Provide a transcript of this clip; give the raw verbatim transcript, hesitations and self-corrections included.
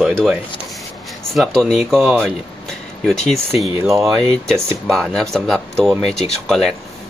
วยด้วย สำหรับตัวนี้ก็ อยู่ที่ สี่ร้อยเจ็ดสิบ บาทนะครับสำหรับตัว Magic Chocolate.